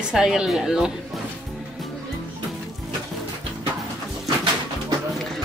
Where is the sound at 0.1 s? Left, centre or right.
Centre.